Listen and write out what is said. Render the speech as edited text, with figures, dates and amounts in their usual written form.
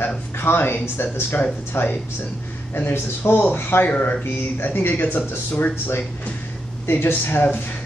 Have kinds that describe the types, and there's this whole hierarchy. I think it gets up to sorts. Like, they just have